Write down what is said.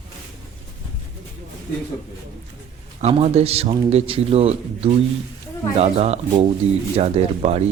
আমাদের সঙ্গে ছিল দুই দাদা বৌদি, যাদের বাড়ি।